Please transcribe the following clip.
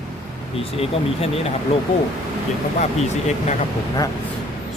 PCX ก็มีแค่นี้นะครับ โลโก้เขียนคำว่า PCX นะครับผมนะ